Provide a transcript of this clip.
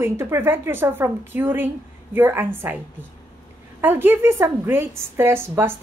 To prevent yourself from curing your anxiety? I'll give you some great stress busting.